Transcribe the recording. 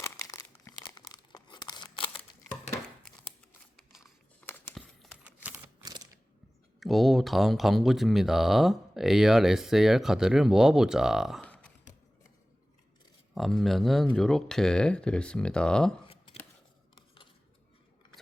오, 다음 광고지입니다. AR, SAR 카드를 모아보자. 앞면은 이렇게 되어 있습니다.